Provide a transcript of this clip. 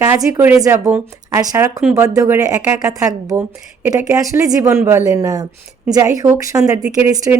কাজই করে যাব আর সারাক্ষণ বদ্ধ করে একা একা থাকবো, এটাকে আসলে জীবন বলে না। যাই হোক, সন্ধ্যার দিকে রেস্টুরেন্ট।